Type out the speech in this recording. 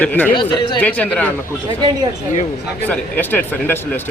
Jayachandra అన్న కూతురు sir. Sir, estate sir, industrial estate.